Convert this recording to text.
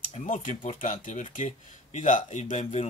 È molto importante perché vi dà il benvenuto.